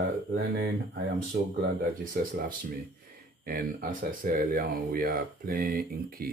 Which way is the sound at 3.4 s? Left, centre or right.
Right.